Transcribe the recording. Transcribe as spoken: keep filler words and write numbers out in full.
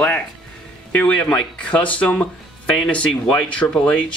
Black. Here we have my custom fantasy white Triple H.